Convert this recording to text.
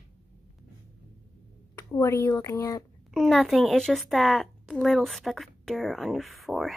What are you looking at? Nothing. It's just that little speck of dirt on your forehead.